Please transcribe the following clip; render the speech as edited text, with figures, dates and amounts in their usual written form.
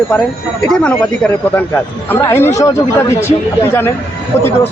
পারেন, এটাই মানবাধিকারের প্রধান কাজ। আমরা আইনি সহযোগিতা দিচ্ছি, আপনি জানেন ক্ষতিগ্রস্ত।